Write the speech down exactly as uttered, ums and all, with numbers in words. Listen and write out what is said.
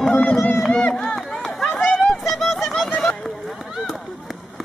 Bonne position. Vas-y Luc, c'est bon, c'est bon, c'est bon.